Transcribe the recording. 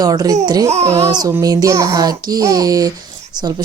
Order ಇತ್ತು ರೀ. So mehndi ಎಲ್ಲ ಹಾಕಿ ಸ್ವಲ್ಪ.